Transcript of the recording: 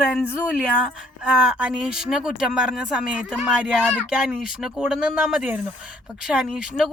ഫ്രണ്ട്സും ഇല്ല. അനീഷിനെ കുറ്റം പറഞ്ഞ സമയത്ത് മര്യാദയ്ക്ക് അനീഷിന്റെ കൂടെ നിന്നാൽ മതിയായിരുന്നു. പക്ഷെ അനീഷിന്റെ